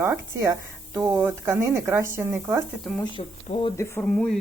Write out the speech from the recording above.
Реакція, то тканини краще не класти, тому що подеформують.